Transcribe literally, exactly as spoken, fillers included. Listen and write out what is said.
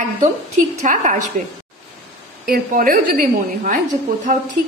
একদম ঠিকঠাক আসবে। এরপরেও যদি মনে হয় যে কোথাও ঠিক